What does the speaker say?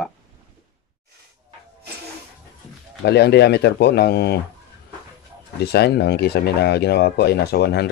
Bali, ang diameter po ng design ng kisame na ginawa ko ay nasa 100.